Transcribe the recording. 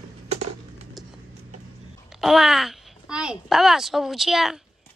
妈妈，哎，爸爸说不起啊。